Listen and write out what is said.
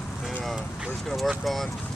And we're just going to work on